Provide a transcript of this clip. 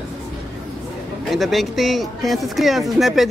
Ainda bem que tem essas crianças, né, Pedrinho?